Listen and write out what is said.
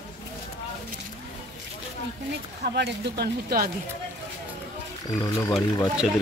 এখানে খাবারের দোকান হতো আগে। এগুলো হলো বাড়ির বাচ্চাদের।